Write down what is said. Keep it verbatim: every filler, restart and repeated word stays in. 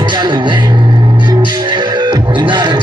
닮았네. 눈.